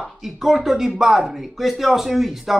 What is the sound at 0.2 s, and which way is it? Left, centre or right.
A man's voice, centre.